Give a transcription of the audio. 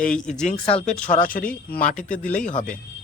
এই zinc sulphate সরাসরি মাটিতে দিলেই হবে।